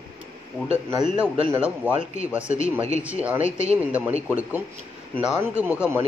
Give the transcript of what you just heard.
நல்ல உடல் நலம், வாழ்க்கை வசதி, மகிழ்ச்சி அனைத்தையும் இந்த மணி கொடுக்கும். 4 முக மணி.